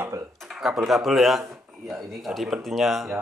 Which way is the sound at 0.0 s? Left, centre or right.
Right.